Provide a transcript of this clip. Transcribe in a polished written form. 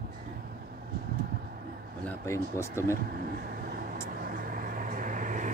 Wala pa yung customer.